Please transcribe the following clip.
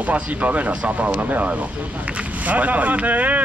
500、400免啦，300有人欲爱无？来300。